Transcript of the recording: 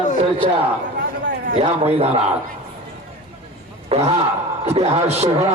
नंतरच्या या मैदानात पहा किती हा सोहळा.